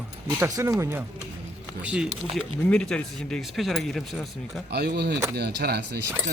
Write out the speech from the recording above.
이거 딱 쓰는군요. 혹시 몇 미리짜리 쓰신데 이게 스페셜하게 이름 쓰셨습니까? 아, 요거는 그냥 잘 안 쓰는 10.